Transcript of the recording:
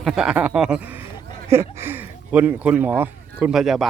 คุณหมอ คุณพยาบาล.